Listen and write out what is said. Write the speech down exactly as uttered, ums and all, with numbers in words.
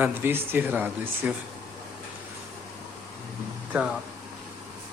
На двісті градусів. Так.